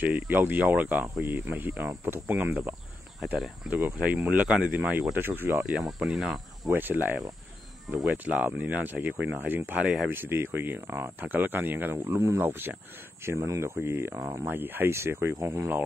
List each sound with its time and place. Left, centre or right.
0.0 s speech: right
3.7 s speech: centre
5.1 s speech: right
5.7 s speech: centre
6.7 s speech: right